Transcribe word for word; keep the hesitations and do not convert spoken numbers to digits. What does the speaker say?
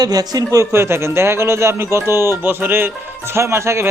Vaccine প্রয়োগ করে থাকেন। দেখা গেল যে আপনি গত বছরে ছয় মাস আগে।